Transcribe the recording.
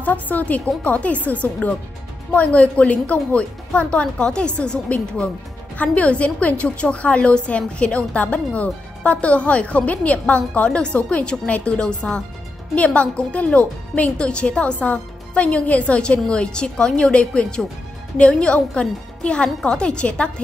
Pháp sư thì cũng có thể sử dụng được. Mọi người của lính công hội hoàn toàn có thể sử dụng bình thường. Hắn biểu diễn quyền trục cho Khalo xem khiến ông ta bất ngờ và tự hỏi không biết Niệm Băng có được số quyền trục này từ đâu ra. Niệm Băng cũng tiết lộ mình tự chế tạo ra, vậy nhưng hiện giờ trên người chỉ có nhiều đầy quyền trục. Nếu như ông cần thì hắn có thể chế tác thêm.